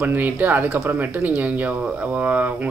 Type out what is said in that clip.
பண்ணிவிட்டு அதுக்கப்புறமேட்டு நீங்கள் இங்கே.